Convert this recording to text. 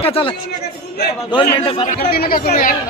चला, 2 मिनिटं सर, गर्दी नका करू यार.